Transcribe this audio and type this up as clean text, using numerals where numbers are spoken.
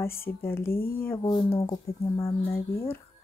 Себя левую ногу поднимаем наверх.